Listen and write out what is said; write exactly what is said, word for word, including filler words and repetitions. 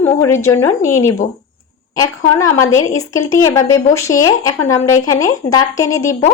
মোহরের জন্য নিয়ে নিব। এখন আমাদের স্কেলটি এভাবে বসিয়ে এখন আমরা এখানে দাগ টেনে দিব।